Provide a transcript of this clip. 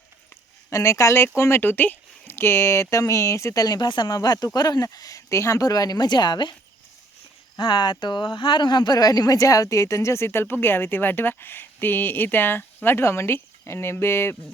અને કાલે એક કોમેન્ટ હતી કે તમે શીતલની ભાષામાં વાતું કરો ને તે સાંભળવાની મજા આવે. હા, તો સારું, સાંભળવાની મજા આવતી હોય તો. જો શીતલ પૂગે આવી હતી વાઢવા, તે એ ત્યાં વાઢવા માંડી અને બે.